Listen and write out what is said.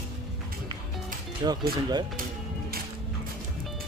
제가 그것인가요?